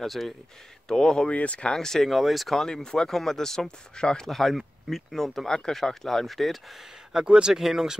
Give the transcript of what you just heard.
Also da habe ich jetzt keinen gesehen, aber es kann eben vorkommen, dass Sumpfschachtelhalm mitten unter dem Ackerschachtelhalm steht. Ein gutes Erkennungsmerkmal.